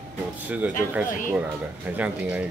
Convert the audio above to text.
有吃的就开始过来了，很像丁恩。